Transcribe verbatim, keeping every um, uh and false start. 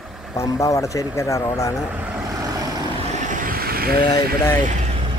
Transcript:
പമ്പ വടശ്ശേരിക്കര റോഡാണ്. ഇത് ഇവിടെ.